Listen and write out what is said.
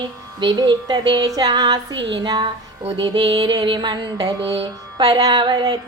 വിവിക്തദേശാസീന ഉദിതേ രവിമണ്ഡലേ പരാവര.